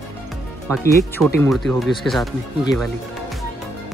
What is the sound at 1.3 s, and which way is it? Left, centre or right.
Speech, centre.